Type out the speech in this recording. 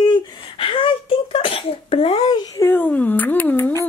Hi, Tinka. Bless you.